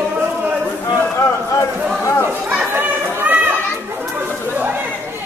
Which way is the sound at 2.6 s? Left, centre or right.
Right.